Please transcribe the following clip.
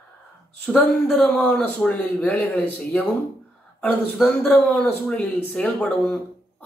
சுதந்திரமான சூழலில் வேலைகளை செய்யவும் அல்லது சுதந்திரமான சூழலில் செயல்படவும்.